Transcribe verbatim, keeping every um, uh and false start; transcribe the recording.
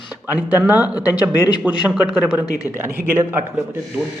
आणि त्यांना त्यांच्या bearish position cut करेपर्यंत इथे येते. आणि हे गेल्या आठवड्यामध्ये दोन.